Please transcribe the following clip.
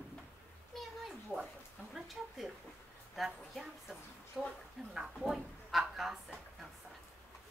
Mie nu-i vorbă, îmi plăcea târgul, dar voiam să mă întorc înapoi acasă în sat.